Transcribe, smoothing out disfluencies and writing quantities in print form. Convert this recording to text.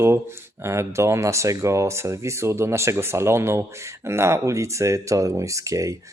Do naszego serwisu, do naszego salonu na ulicy Toruńskiej.